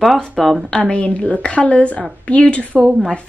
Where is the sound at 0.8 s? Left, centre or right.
Left.